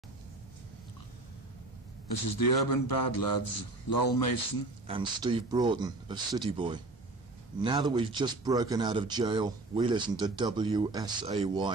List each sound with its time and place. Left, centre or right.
2.0 s a man's voice: left
4.8 s speech: centre